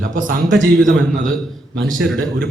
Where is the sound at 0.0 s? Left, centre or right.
Right.